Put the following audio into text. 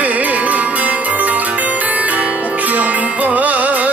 O que é um